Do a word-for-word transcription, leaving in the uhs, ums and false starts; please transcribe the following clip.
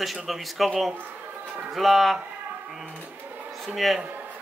Środowiskową dla w sumie.